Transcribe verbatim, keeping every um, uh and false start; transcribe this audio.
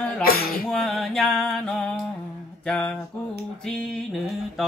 Lòng mua nhà nó cha cu chi nữ.